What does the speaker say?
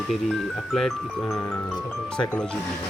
Applied psychology.